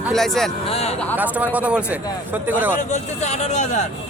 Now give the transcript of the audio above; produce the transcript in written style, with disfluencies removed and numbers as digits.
খিলাইছেন? Customer কত বলছে? সত্যি করে বল। বলতেছে 18,000।